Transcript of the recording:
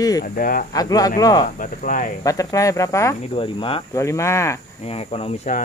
Ada aglo. Butterfly. Butterfly berapa? Ini 25. 25. Ini yang ekonomisan.